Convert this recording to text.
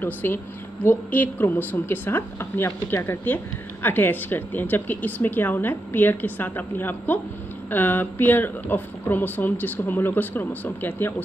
से वो एक क्रोमोसोम के साथ अपने आप को क्या करते हैं, अटैच करते हैं, जबकि इसमें क्या होना है, पेयर के साथ अपने आप को pair of chromosome जिसको होमोलोगस क्रोमोसोम कहते हैं।